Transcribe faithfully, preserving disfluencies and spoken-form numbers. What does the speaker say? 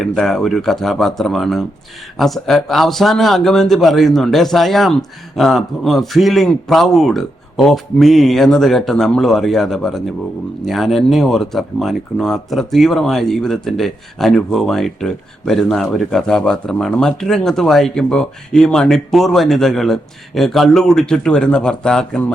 ഒരു കഥാപാത്രമാണ്. അസ- അവസാനം അഗമന്തി പറയുന്നുണ്ട്, "Yes, I am feeling proud of me" എന്നത് കേട്ട് നമ്മളും അറിയാതെ പറഞ്ഞു പോകും, ഞാൻ എന്നെ ഓർത്ത് അഭിമാനിക്കുന്നു. അത്ര തീവ്രമായ ജീവിതത്തിന്റെ അനുഭവമായിട്ട് വരുന്ന ഒരു കഥാപാത്രമാണ്. മറ്റു രംഗത്ത് വായിക്കുമ്പോൾ ഈ മണിപ്പൂർ വനിതകൾ കള്ളു കുടിച്ചിട്ട് വരുന്ന ഭർത്താക്കന്മാർ.